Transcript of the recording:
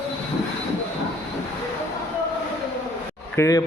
கீழே.